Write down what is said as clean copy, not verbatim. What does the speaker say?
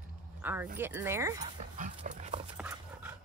Are getting there.